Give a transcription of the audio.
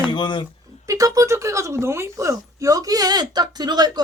이거는 삐까번쩍해가지고 너무 이뻐요. 여기에 딱 들어갈 거.